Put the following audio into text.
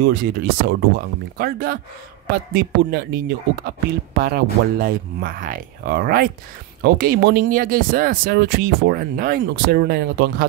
Either isa or duha ang aming karga, pati po na ninyo og apil para walay mahay. Alright. Okay, morning niya guys ha. 0, 3, 4, and 9 ug 0, 9 ang atoang hot.